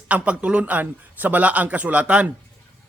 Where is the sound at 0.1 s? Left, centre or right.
Centre.